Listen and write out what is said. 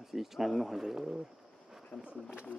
ស៊ីឆ្ងាញ់នោះហើយ។